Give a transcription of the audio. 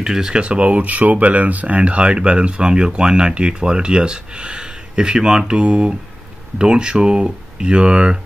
To discuss about show balance and hide balance from your Coin98 wallet. Yes, if you want to don't show your